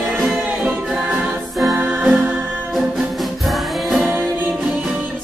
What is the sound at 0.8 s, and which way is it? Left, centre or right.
Music, centre.